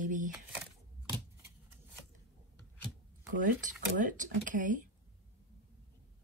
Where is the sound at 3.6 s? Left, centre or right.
Right.